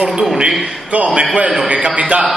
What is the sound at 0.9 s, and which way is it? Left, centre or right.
A man's voice, right.